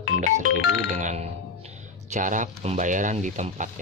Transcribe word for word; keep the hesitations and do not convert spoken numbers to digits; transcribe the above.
delapan belas ribu dengan cara pembayaran di tempat.